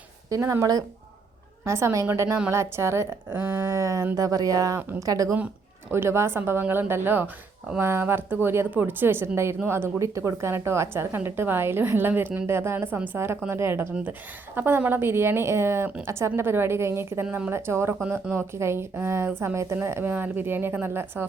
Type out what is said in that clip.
പിന്നെ നമ്മൾ ആ സമയം കൊണ്ട് തന്നെ നമ്മൾ അച്ചാർ എന്താ പറയുക, കടുകും ഉലുവ സംഭവങ്ങളുണ്ടല്ലോ വറുത്ത് കോരി അത് പൊടിച്ച് വെച്ചിട്ടുണ്ടായിരുന്നു. അതും കൂടി ഇട്ട് കൊടുക്കാൻ കേട്ടോ. അച്ചാർ കണ്ടിട്ട് വായിൽ വെള്ളം വരുന്നുണ്ട്, അതാണ് സംസാരമൊക്കെ ഒന്നുകൊണ്ട് ഇടറുന്നത്. അപ്പോൾ നമ്മളെ ബിരിയാണി അച്ചാറിന്റെ പരിപാടി കഴിഞ്ഞേക്ക് തന്നെ നമ്മൾ ചോറൊക്കെ ഒന്ന് നോക്കി കഴിഞ്ഞ സമയത്തിന് ബിരിയാണിയൊക്കെ നല്ല.